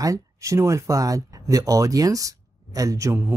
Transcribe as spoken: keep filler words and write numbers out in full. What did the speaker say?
شنو الفاعل؟ The audience، الجمهور.